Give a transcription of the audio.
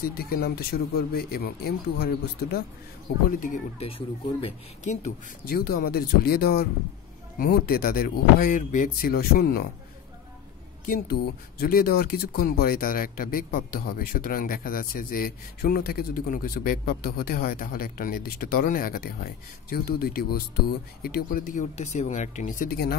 দিকে নামতে শুরু করবে এবং M2 ভরের বস্তুটা উপরের দিকে উঠতে শুরু করবে। কিন্তু যেহেতু আমাদের ঝুলিয়ে দেওয়ার মুহূর্তে তাদের উভয়ের বেগ ছিল শূন্য, কিন্তু ঝুলিয়ে দেওয়ার কিছুক্ষণ পরেই তারা একটা বেগপ্রাপ্ত হবে। সুতরাং দেখা যাচ্ছে যে শূন্য থেকে যদি কোনো কিছু বেগপ্রাপ্ত হতে হয় তাহলে একটা নির্দিষ্ট ত্বরণে আগাতে হয়। যেহেতু দুইটি বস্তু একটি উপরের দিকে উঠতেছে এবং আরেকটি নিচের দিকে।